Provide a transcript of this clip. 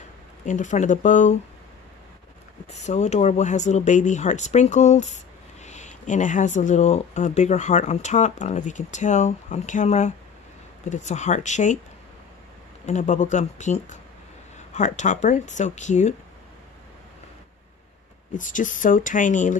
In the front of the bow. It's so adorable. It has little baby heart sprinkles. And it has a little bigger heart on top. I don't know if you can tell on camera, but it's a heart shape and a bubblegum pink heart topper. It's so cute. It's just so tiny.